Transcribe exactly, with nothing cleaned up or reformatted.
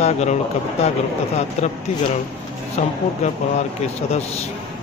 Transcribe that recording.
गरुड़, कविता गरुड़ तथा तृप्ति गरुड़ संपूर्ण गर्ग परिवार के सदस्य।